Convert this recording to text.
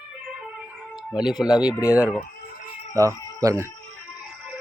வழி ஃபுல்லாகவே இப்படியே தான் இருக்கும். பாருங்கள்.